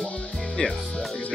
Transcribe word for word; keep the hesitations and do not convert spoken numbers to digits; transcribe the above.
On it. You know, Yeah, it's, uh,